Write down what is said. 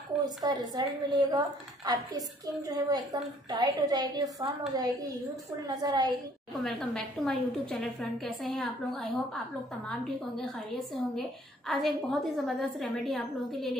आपको इसका रिजल्ट मिलेगा, आपकी स्किन जो है वो एकदम टाइट हो जाएगी, फर्म हो जाएगी, यूथफुल नज़र आएगी। Welcome back to my YouTube channel friend, कैसे हैं आप लोग? I hope आप लोग तमाम ठीक होंगे, खैरियत से होंगे। आज एक बहुत ही ज़बरदस्त रेमेडी आप लोगों के लिए।